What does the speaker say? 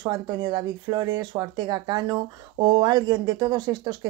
O Antonio David Flores, o Ortega Cano, o alguien de todos estos que